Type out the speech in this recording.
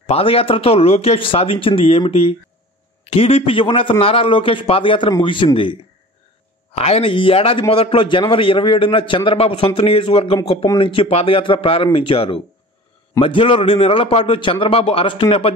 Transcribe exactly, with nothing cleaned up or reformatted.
పాదయాత్రతో లోకేష్ సాధించింది ఏమిటి? టీడీపీ యువనేత నారా లోకేష్ పాదయాత్ర ముగిసింది. ఆయన ఈ ఏడాది మొదట్లో జనవరి ఇరవై ఏడున చంద్రబాబు సొంత నియోజకవర్గం కుప్పం నుంచి పాదయాత్ర ప్రారంభించారు. మధ్యలో రెండు నెలల పాటు చంద్రబాబు అరెస్టు నేపథ్యంలో.